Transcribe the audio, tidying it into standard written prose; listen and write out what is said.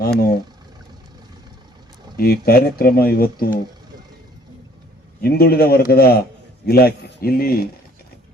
ನಾನು ಈ ಕಾರ್ಯಕ್ರಮ ಇವತ್ತು ಹಿಂದುಳಿದ ವರ್ಗದ ಇಲಾಖೆ ಇಲ್ಲಿ.